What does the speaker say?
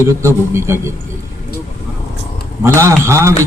विरुद्ध भूमिका घेतली. मला हा.